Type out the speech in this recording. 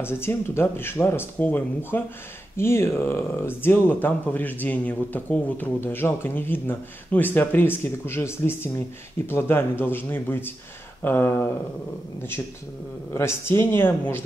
А затем туда пришла ростковая муха и сделала там повреждение вот такого вот рода. Жалко, не видно. Ну, если апрельские, так уже с листьями и плодами должны быть значит, растения. Может